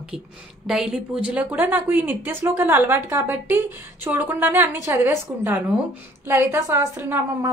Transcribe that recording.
Daily పూజలో కూడా నాకు ఈ నిత్య శ్లోకాలు అలవాటు కాబట్టి చూడకుండానే అన్ని చదివేసుకుంటాను. లలిత సహస్రనామం.